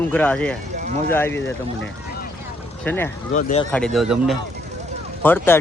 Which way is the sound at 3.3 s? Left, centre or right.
Left.